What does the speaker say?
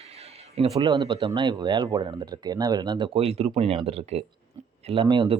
இங்கே ஃபுல்லாக வந்து பார்த்தோம்னா இப்போ வேலைப்பாடு நடந்துகிட்ருக்கு. என்ன வேலைன்னா இந்த கோயில் திருப்பணி நடந்துகிட்ருக்கு. எல்லாமே வந்து.